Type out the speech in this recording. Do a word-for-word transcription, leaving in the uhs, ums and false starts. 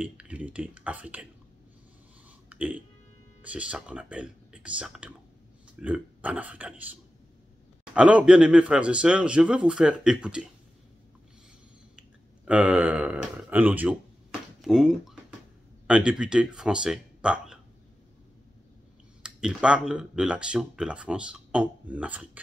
L'unité africaine. Et c'est ça qu'on appelle exactement le panafricanisme. Alors, bien-aimés frères et sœurs, je veux vous faire écouter euh, un audio où un député français parle. Il parle de l'action de la France en Afrique.